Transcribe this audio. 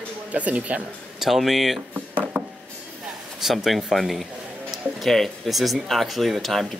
That's a new camera. Tell me something funny. Okay, this isn't actually the time to